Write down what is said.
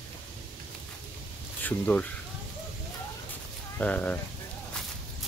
সুন্দর।